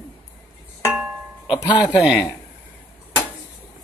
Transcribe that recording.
A pie pan.